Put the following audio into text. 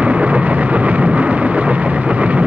(no speech)